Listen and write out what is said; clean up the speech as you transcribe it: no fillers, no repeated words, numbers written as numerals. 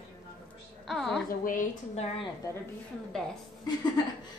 If there's a way to learn, it better be from the best.